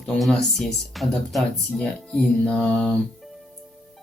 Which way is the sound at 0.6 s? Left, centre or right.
Centre.